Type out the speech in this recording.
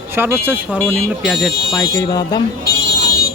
সর্বোচ্চ সর্বনিম্ন পেঁয়াজের পাইকারি বাজার দাম।